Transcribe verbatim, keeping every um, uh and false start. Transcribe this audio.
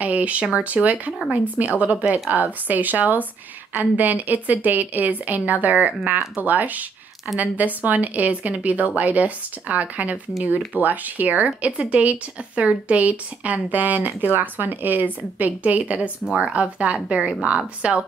a shimmer to it. Kind of reminds me a little bit of Seychelles. And then It's a Date is another matte blush. And then this one is gonna be the lightest uh, kind of nude blush here. It's a Date, Third Date, and then the last one is Big Date. That is more of that berry mauve. So